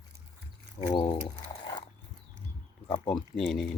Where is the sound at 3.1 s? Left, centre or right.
Centre.